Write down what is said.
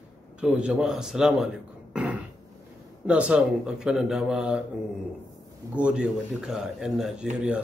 To jama'a, assalamu alaikum. Ina son ɗauki wannan dama in gode wa duka 'yan Najeriya.